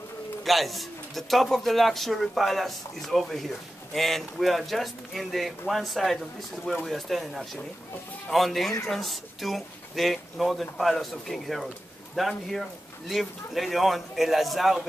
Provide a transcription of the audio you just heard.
Guys, the top of the luxury palace is over here. And we are just in the one side of this is where we are standing actually, on the entrance to the northern palace of King Herod. Down here lived later on Elazar.